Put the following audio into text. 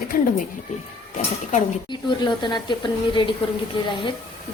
थंड होईल आपले, त्यासाठी काढून घेतलं. पीठ उरलं होतं ना, ते पण मी रेडी करून घेतलेलं आहे.